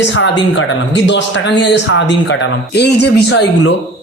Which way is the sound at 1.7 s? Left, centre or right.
Left.